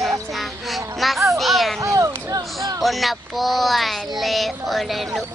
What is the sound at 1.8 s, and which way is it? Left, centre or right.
Speech, right.